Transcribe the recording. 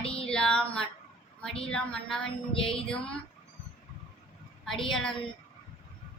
மடியிலா மன்னவன் எய்தும்.